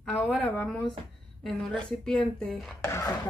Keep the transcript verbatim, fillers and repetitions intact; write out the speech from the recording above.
Ahora vamos en un recipiente a sacar.